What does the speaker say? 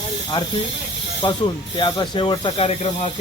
आरतीपासून ते आता शेवटचा कार्यक्रम हा.